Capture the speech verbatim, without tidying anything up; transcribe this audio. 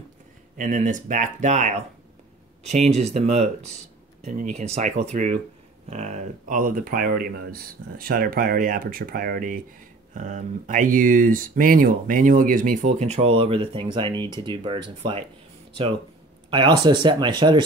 And then this back dial changes the modes, and you can cycle through uh, all of the priority modes, uh, shutter priority, aperture priority. Um, I use manual. Manual gives me full control over the things I need to do birds in flight. So I also set my shutter